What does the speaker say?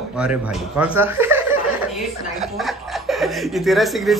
अरे भाई कौन सा? 894। ये तेरा सिग्नेचर।